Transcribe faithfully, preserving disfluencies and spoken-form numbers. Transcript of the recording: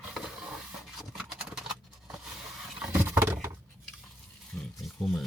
นี่เป็นคู่มือ